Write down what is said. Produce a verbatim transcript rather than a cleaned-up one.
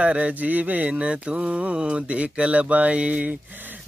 जीवेन तू देखल बाई।